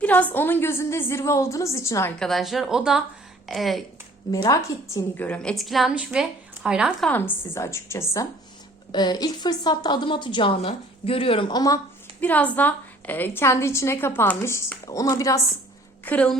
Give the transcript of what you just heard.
Biraz onun gözünde zirve olduğunuz için arkadaşlar o da merak ettiğini görüyorum. Etkilenmiş ve hayran kalmış size açıkçası. İlk fırsatta adım atacağını görüyorum ama biraz da kendi içine kapanmış. Ona biraz kırılmış.